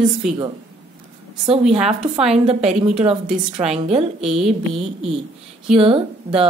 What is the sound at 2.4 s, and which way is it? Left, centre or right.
A woman's voice, centre.